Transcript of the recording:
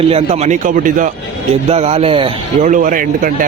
ಇಲ್ಲಿ ಅಂತ ಮನಿಕೋಬಿಟ್ಟಿದ್ದು. ಎದ್ದಾಗ ಆಲೆ 7:30 8 ಗಂಟೆ.